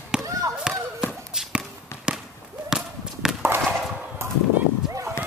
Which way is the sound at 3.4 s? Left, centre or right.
Right.